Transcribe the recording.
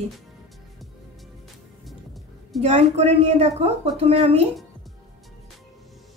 join করে নিয়ে দেখো প্রথমে আমি